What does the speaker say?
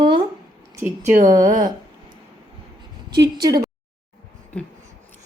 ചിച്ചു ചിച്ചുട്.